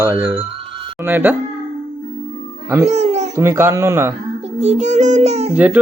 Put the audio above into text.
পাওয়া যাবে না এটা। আমি তুমি কার না জেঠু।